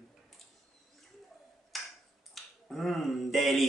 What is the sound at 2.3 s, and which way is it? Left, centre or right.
Speech, centre.